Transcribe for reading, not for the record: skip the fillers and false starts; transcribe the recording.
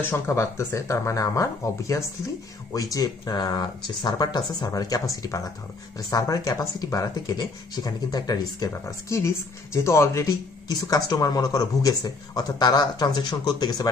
সংখ্যা বাড়তেছে, তার মানে আমার অবভিয়াসলি ওই যে সার্ভারটা আছে, সার্ভারের ক্যাপাসিটি বাড়াতে হবে। তাহলে সার্ভারের ক্যাপাসিটি বাড়াতে গেলে সেখানে কিন্তু একটা রিস্কের ব্যাপার। কি রিস্ক? যেহেতু অলরেডি কিছু কাস্টমার মনে করো ভুগেছে, অর্থাৎ তারা ট্রানজাকশন করতে গেছে।